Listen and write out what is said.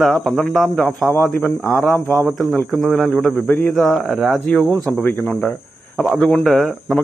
12-ാം ഭാവാധിപൻ 6-ാം ഭാവത്തിൽ നിൽക്കുന്നതിനാൽ ഇവിടെ വിപരീത രാജയോഗവും സംഭവിക്കുന്നുണ്ട്. അപ്പം അതുകൊണ്ട് നമുക്ക്